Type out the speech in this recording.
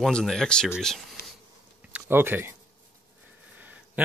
Ones in the X series. Okay.